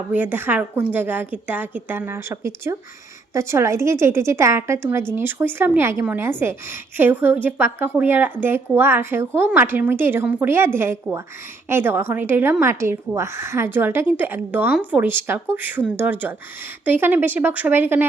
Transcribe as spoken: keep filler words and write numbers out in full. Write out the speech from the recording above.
বইয়ে দেখার কোন জায়গা কিতা কিতা না সব কিছু। তো চলো এদিকে যেতে যেতে আর একটা তোমরা জিনিস কইছিলাম নি আগে মনে আছে, সেও সেও যে পাক্কা করিয়া দেয় কুয়া, আর সেও সেও মাটির মধ্যে এরকম করিয়া দেয় কুয়া। এই দেখো এখন এটা হইলাম মাটির কুয়া, আর জলটা কিন্তু একদম পরিষ্কার, খুব সুন্দর জল। তো এখানে বেশিরভাগ সবাই এখানে।